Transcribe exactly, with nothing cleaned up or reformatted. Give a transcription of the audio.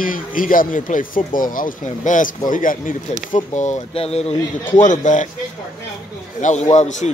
He got me to play football. I was playing basketball. He got me to play football. At that little, he was the quarterback, and I was a wide receiver.